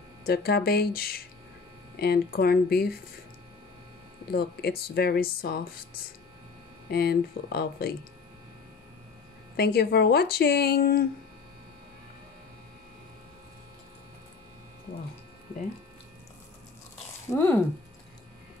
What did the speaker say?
The cabbage and corned beef. Look, it's very soft and fluffy. Thank you for watching. Wow, there.